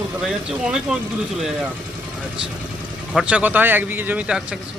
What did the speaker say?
কলকাতায় যাচ্ছে, অনেক অনেক দূরে চলে যায় আখ। আচ্ছা, খরচা কত হয় এক বিঘে জমিতে আখ চাষ?